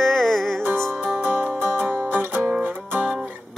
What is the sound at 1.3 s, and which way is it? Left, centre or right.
Music, right.